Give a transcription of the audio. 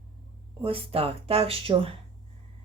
Ось так. Так що.